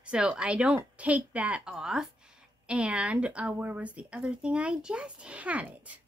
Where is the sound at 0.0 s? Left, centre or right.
Centre.